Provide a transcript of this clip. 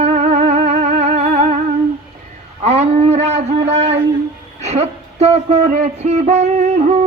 আমরা জুলাই সত্য করেছি বন্ধু।